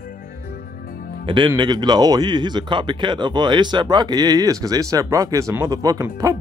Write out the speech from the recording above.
And then niggas be like, oh, he's a copycat of ASAP Rocky. Yeah, he is, because ASAP Rocky is a motherfucking pop.